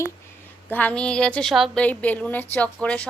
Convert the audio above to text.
ঘামিয়ে গেছে সব এই বেলুনের চক্করে।